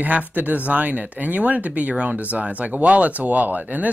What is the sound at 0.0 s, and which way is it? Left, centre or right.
Speech, right.